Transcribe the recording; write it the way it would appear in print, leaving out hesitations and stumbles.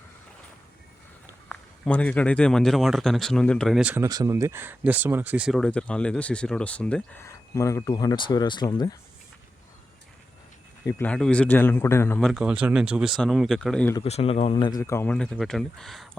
మనకి ఇక్కడైతే Manjira water connection ఉంది, డ్రైనేజ్ కనెక్షన్ ఉంది. జస్ట్ మనకు సీసీ రోడ్ అయితే రాలేదు, సీసీ రోడ్ వస్తుంది. మనకు 200 స్క్వేర్ యార్డ్స్లో ఉంది. ఈ ప్లాట్ విజిట్ చేయాలనుకుంటే నా నెంబర్కి కావాల్సిన నేను చూపిస్తాను. మీకు ఎక్కడ ఈ లొకేషన్లో కావాలని అయితే కామెంట్ అయితే పెట్టండి.